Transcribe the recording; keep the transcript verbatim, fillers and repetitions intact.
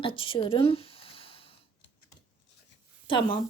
Açıyorum. Tamam.